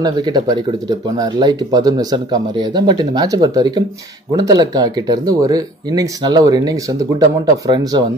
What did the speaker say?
விக்கெட்டை பறி கொடுத்துட்டு போனார். லைக் பதும் நிசன்கா மாதிரியே தான். பட் இந்த மேட்சை பொறுத்த வரைக்கும் குணத்திலக்கா கிட்ட இருந்து ஒரு இன்னிங்ஸ், நல்ல ஒரு இன்னிங்ஸ் வந்து good amount of ரன்ஸை வந்து